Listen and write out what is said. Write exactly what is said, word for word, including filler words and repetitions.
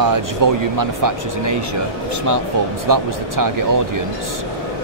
Volume manufacturers in Asia of smartphones. That was the target audience.